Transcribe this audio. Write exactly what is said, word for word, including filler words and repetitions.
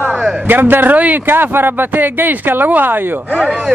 Gardarrooyinkaa farabatee geyshka lagu haayo.